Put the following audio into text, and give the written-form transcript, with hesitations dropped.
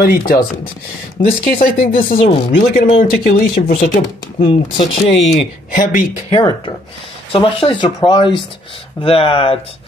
But he doesn't. In this case, I think this is a really good amount of articulation for such a heavy character. So I'm actually surprised that